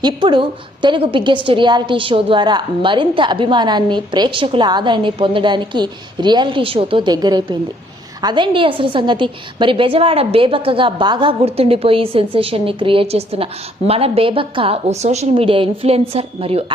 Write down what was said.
ఇప్పుడు Telugu biggest reality show ద్వారా మరింత అభిమానాన్ని, ప్రేక్షకుల ఆదరణని పొందడానికి రియాలిటీ షోతో దగ్గరైపోయింది. అదండి అసలు సంగతి. మరి బెజవాడ బేబక్కగా బాగా గుర్తుండిపోయి సెన్సేషన్ని క్రియేట్ చేస్తున్న మన బేబక్క ఓ social media influencer మరియు